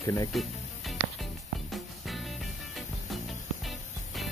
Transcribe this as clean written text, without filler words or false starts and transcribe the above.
Connected.